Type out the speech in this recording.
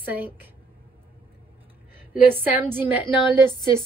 5. Le samedi maintenant, le 6.